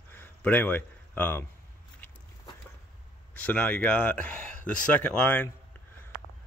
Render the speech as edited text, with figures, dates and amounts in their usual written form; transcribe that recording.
But anyway, so now you got the second line.